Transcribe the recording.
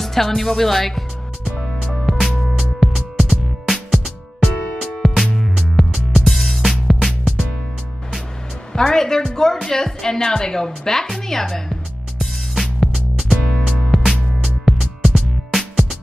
Telling you what we like. All right, they're gorgeous, and now they go back in the oven.